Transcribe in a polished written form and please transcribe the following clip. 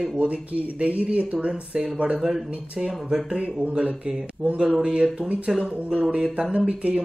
ஒதுக்கி தைரியத்துடன் செயல்படுங்கள். நிச்சயம் வெற்றி உங்களுக்கு. உங்களுடைய துணிச்சலும் உங்களுடைய தன்னம்பிக்கையும்.